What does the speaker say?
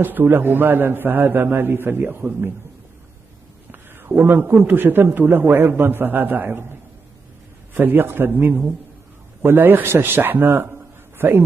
له مالا فهذا مالي فليأخذ منه، ومن كنت شتمت له عرضا فهذا عرضي فليقتد منه، ولا يخشى الشحناء فإن.